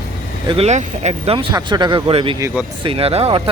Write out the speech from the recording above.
এগুলা একদম 700 টাকা করে বিক্রি করছে ইনারা, অর্থাৎ।